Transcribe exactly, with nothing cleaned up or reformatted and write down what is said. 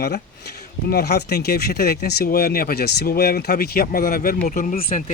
Bunlar hafiften gevşeterekten sibop ayarını yapacağız. Sibop ayarını tabii ki yapmadan evvel motorumuzu.